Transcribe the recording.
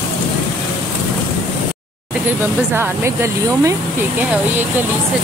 तकरीबन बाज़ार में गलियों में, ठीक है। और ये गली से।